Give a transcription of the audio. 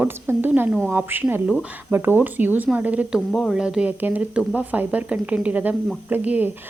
Oats ಬಂದು ನಾನು optional, but oats use ಮಾಡಿದ್ರೆ ತುಂಬ ಒಳ್ಳೆಯದು. ಯಾಕೆಂದರೆ ತುಂಬ ಫೈಬರ್ ಕಂಟೆಂಟ್ ಇರೋದು ಮಕ್ಕಳಿಗೆ.